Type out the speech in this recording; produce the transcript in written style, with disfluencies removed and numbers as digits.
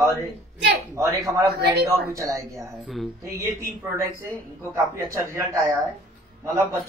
और एक हमारा ब्रांड डॉग भी चलाया गया है। तो ये तीन प्रोडक्ट से इनको काफी अच्छा रिजल्ट आया है। मतलब।